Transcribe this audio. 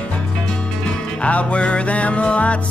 Out where them lights.